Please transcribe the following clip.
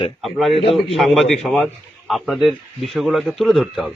আপনারা যেহেতু সাংবাদিক সমাজ, আপনাদের বিষয়গুলোকে তুলে ধরতে হবে।